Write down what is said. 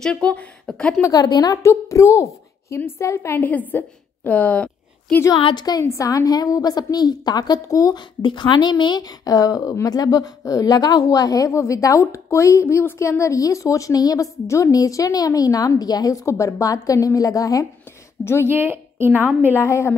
को ख़त्म कर देना, to prove himself and his, कि जो आज का इंसान है वो बस अपनी ताकत को दिखाने में मतलब लगा हुआ है, वो विदाउट कोई भी उसके अंदर ये सोच नहीं है, बस जो नेचर ने हमें इनाम दिया है उसको बर्बाद करने में लगा है। जो ये इनाम मिला है हमें।